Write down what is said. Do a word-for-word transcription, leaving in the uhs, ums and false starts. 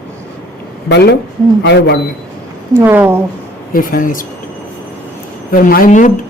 বাড়লো, আরও বাড়বে। ও। এই ফ্যানের স্পিড। এবার মাই মুড।